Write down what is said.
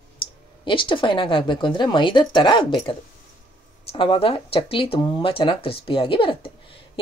ಎಷ್ಟು ಫೈನಾಗಿ ಆಗಬೇಕು ಅಂದರೆ ಮೈದದ ಥರ ಆಗಬೇಕದು. ಆವಾಗ ಚಕ್ಲಿ ತುಂಬ ಚೆನ್ನಾಗಿ ಕ್ರಿಸ್ಪಿಯಾಗಿ ಬರುತ್ತೆ.